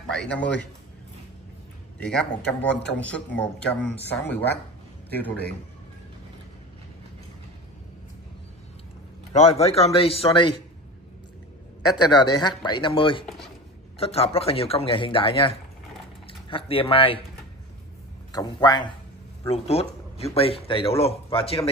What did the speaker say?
750, điện áp 100V, công suất 160W, tiêu thụ điện. Rồi với con đi Sony STR-DH750 tích hợp rất là nhiều công nghệ hiện đại nha. HDMI, cộng quang, Bluetooth, USB đầy đủ luôn. Và chiếc âm.